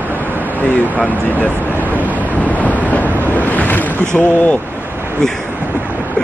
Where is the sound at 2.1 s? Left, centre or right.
Left.